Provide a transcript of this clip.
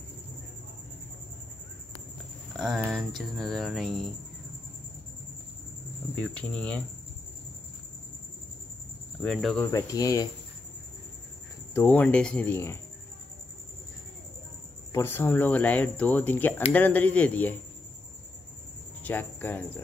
नज़र नहीं, अभी उठी नहीं है, अभी अंडों को भी बैठी है ये। 2 अंडे इसने दिए हैं। परसों हम लोग लाए, 2 दिन के अंदर अंदर ही दे दिए। चेक करें।